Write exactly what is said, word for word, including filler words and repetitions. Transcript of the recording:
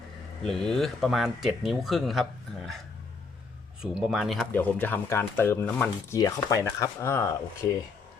หรือประมาณ เจ็ด นิ้วครึ่งครับอ่า สูงประมาณนี้ครับ เดี๋ยวผมจะทำการเติมน้ำมันเกียร์เข้าไปนะครับอ่าโอเค